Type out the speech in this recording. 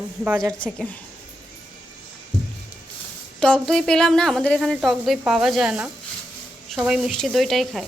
বাজার থেকে। টক দই পেলাম না, আমাদের এখানে টক দই পাওয়া যায় না, সবাই মিষ্টি দইটাই খায়।